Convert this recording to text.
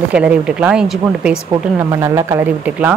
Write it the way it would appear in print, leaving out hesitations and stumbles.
கிளறி விட்டுக்கலாம். இஞ்சி பூண்டு பேஸ்ட் போட்டு நம்ம நல்லா கிளறி விட்டுக்கலாம்.